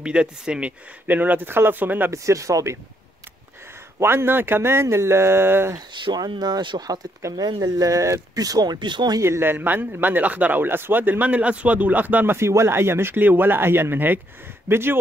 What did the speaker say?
المبيدات السامة، لأنه لا تتخلصوا منها بتصير صعبة. وعندنا كمان شو عندنا، شو حاطط كمان؟ ال puceron. ال puceron هي المن الأخضر أو الأسود. المن الأسود والاخضر ما في ولا اي مشكلة ولا اهين من هيك. بتجيبوا.